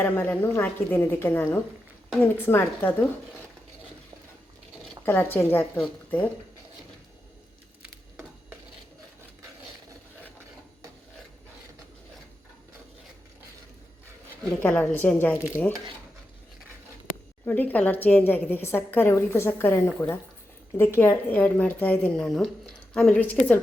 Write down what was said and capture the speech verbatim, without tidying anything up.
ಕ್ಯಾರಮಲನ್ನು ಹಾಕಿದ್ದೇನೆ ಇದಕ್ಕೆ ನಾನು. ಇನ್ನು ಮಿಕ್ಸ್ ಮಾಡ್ತಾ ಅದು ಕಲರ್ ಚೇಂಜ್ ಆಗ್ತಾ ಹೋಗುತ್ತೆ. ನೋಡಿ, ಕಲರ್ ಚೇಂಜ್ ಆಗಿದೆ. ನೋಡಿ, ಕಲರ್ ಚೇಂಜ್ ಆಗಿದೆ. ಈಗ ಸಕ್ಕರೆ, ಉಳಿದ ಸಕ್ಕರೆಯನ್ನು ಕೂಡ ಇದಕ್ಕೆ ಆ್ಯಡ್ ಮಾಡ್ತಾ ಇದ್ದೀನಿ ನಾನು. ಆಮೇಲೆ ರುಚಿಗೆ ಸ್ವಲ್ಪ.